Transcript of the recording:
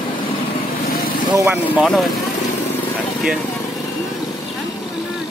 Hôm ăn một món thôi. Đấy, kia.